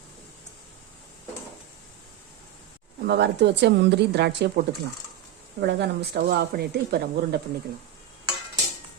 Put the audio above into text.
நம்ம வறுத்து வச்ச முந்திரி திராட்சையை போட்டுக்கலாம். இவ்வளோதான். நம்ம ஸ்டவ் ஆஃப் பண்ணிவிட்டு இப்போ நம்ம உருண்டை பண்ணிக்கலாம்.